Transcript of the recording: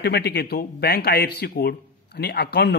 Automatic येतो bank IFSC code आणि account.